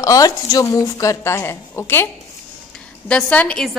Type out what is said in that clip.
अर्थ जो मूव करता है। Okay, the sun is